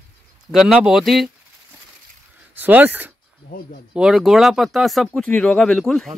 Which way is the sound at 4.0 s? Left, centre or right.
Centre.